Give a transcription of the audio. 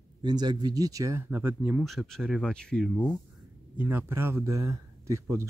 Więc jak widzicie, nawet nie muszę przerywać filmu i naprawdę tych podgrzybków.